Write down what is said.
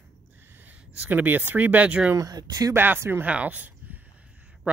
It's going to be a 3-bedroom, 2-bathroom house.